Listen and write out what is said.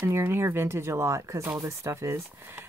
And you're going to hear vintage a lot because all this stuff is.